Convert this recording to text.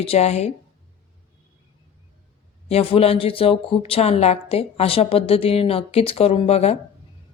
आहे. या फुलांची चव खूप छान लागते. अशा पद्धतीने नक्कीच करून बघा.